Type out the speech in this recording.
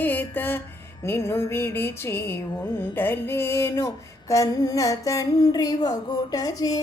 నిన్ను విడిచి ఉండలేను కన్న తండ్రి వగుట.